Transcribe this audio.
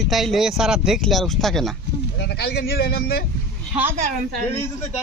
তাইলে সারা দেখলে আর উস থাকে না। কালকে নিলেন এমনি। সাধারণ।